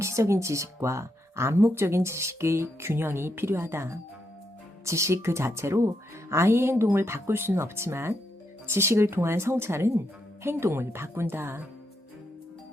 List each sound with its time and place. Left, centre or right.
0.0 s speech: right
4.9 s speech: right